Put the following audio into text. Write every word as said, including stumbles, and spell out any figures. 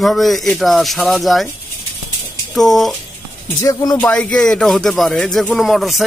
কিভাবে এটা সারা যায়। তো যে কোনো বাইকে এটা হতে পারে, যে কোনো মোটর।